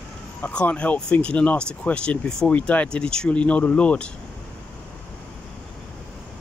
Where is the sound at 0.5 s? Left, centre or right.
Centre.